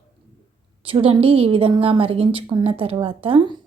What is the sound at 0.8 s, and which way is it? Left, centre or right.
Speech, right.